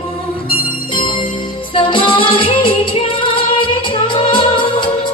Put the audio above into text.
समा है प्यार का।